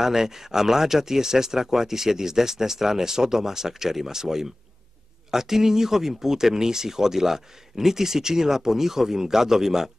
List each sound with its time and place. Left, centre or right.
0.0 s speech: centre